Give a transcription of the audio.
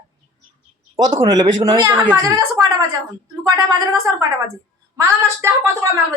কতক্ষণ হলো? বেশিক্ষণ হয়নি তো তুমি এখন আমি গেছি। বাজারে গেছো কয়টা বাজে এখন? তুমি কয়টা বাজারে গেছো আর কয়টা বাজে? মালামাস দেখো কতগুলো মাল।